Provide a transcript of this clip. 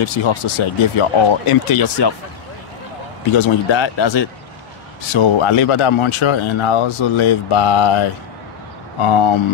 Nipsey Hussle said, give your all, empty yourself. Because when you die, that's it. So I live by that mantra, and I also live by